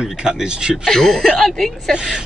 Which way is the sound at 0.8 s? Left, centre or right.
Centre.